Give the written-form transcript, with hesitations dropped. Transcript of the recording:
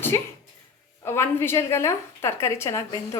ಒಂದು ವಿಷಲ್ಗೆಲ್ಲ ತರಕಾರಿ ಚೆನ್ನಾಗಿ ಬೆಂದು.